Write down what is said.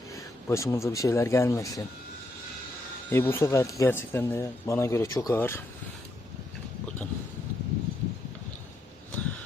Başımıza bir şeyler gelmesin. Bu seferki gerçekten de bana göre çok ağır. Bakın.